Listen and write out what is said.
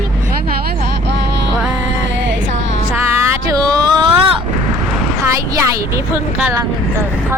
ไหว้พระไหว้พระไหว้ สาธุ พระใหญ่ที่เพิ่งกำลังเกิดเขา